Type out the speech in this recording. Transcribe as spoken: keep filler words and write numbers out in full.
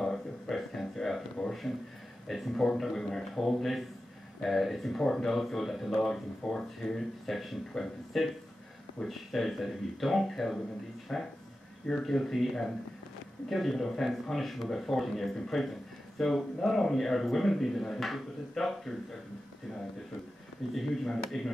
Of breast cancer after abortion. It's important that women are told this. Uh, it's important also that the law is enforced here, section twenty-six, which says that if you don't tell women these facts, you're guilty and guilty of an offence punishable by fourteen years in prison. So not only are the women being denied the truth, but the doctors are being denied the truth. There's a huge amount of ignorance.